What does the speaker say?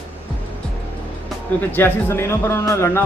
क्योंकि जैसी ज़मीनों पर उन्होंने लड़ना।